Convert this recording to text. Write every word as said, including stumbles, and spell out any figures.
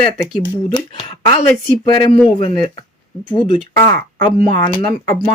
Все-таки будуть, але ці перемовини будуть а обманном, обман.